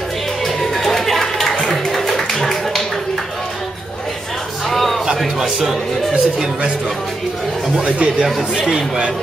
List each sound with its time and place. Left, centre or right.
0.6 s chatter: centre
1.7 s a sound: centre
4.6 s a sound: centre
5.4 s speech: centre
7.7 s speech: right
8.5 s speech: centre